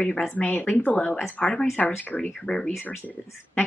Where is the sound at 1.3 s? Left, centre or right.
Left.